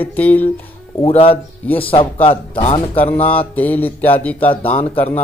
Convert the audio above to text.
तिल, उड़द ये सब का दान करना, तेल इत्यादि का दान करना।